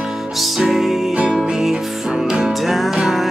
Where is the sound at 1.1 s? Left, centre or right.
Centre.